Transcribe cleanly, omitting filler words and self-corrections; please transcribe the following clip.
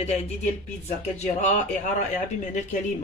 هذا عندي ديال البيتزا، كتجي رائعة رائعة بمعنى الكلمة.